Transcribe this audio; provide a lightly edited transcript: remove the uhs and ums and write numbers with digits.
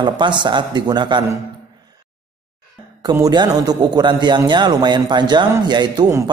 lepas saat digunakan. Kemudian untuk ukuran tiangnya lumayan panjang, yaitu